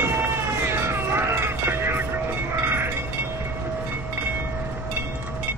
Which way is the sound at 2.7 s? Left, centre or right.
Right.